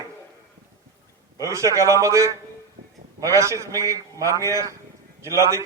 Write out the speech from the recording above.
भविष्य काळामध्ये मगाशीच मी माननीय जिल्हाधिकारी.